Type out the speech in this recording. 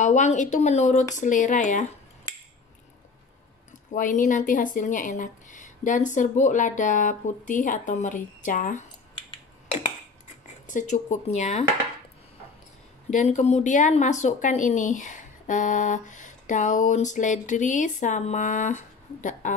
Bawang itu menurut selera ya. Wah, ini nanti hasilnya enak. Dan serbuk lada putih atau merica secukupnya. Dan kemudian masukkan ini daun seledri sama.